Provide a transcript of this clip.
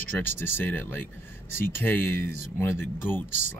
Stretch to say that like CK is one of the GOATs.